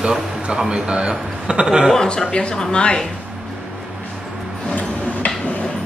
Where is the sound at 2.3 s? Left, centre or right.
Left.